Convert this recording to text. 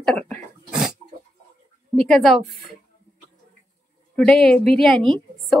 Because of today biryani, so.